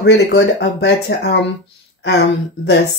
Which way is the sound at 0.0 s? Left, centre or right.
Left.